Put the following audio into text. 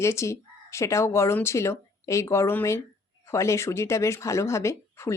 ভেজেছি সেটাও গরম ছিল। এই গরমের ফলে সুজিটা বেশ ভালোভাবে ফুলে।